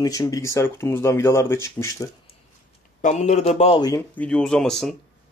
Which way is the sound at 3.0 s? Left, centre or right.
Left.